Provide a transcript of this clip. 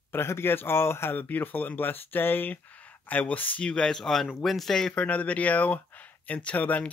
But I hope you guys all have a beautiful and blessed day. I will see you guys on Wednesday for another video. Until then,